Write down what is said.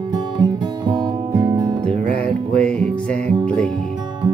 The right way exactly.